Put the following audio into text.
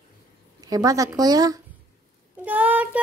Hebat aku ya.